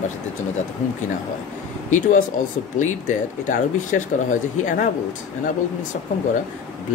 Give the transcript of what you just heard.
বাসীদের জন্য যাতে হুমকি না হয়। It was also believed that, এটা আরও বিশ্বাস করা হয় যে, হি enabled, enabled means সক্ষম করা।